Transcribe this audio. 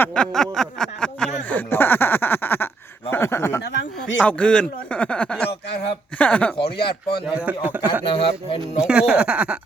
นี่มันทำเรา เราเอาคืน ระวังหก เอาคืน พี่ออกัสครับอันนี้ขออนุญาตป้อนแทนพี่ออกัสนะครับให้น้องโอ้